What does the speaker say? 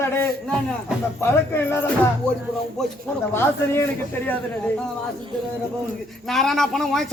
டேய், அந்த பழக்கம் இல்லாதடா. ஓடி போறான் போச்சு. அந்த வாசனையே எனக்கு தெரியாது. நாராயணா பணம்.